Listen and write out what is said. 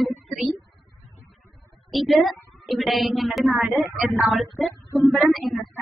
അനുശ്രീ. ഇത് ഇവിടെ ഞങ്ങളുടെ നാട് എറണാകുളത്ത് കുമ്പളം എന്ന.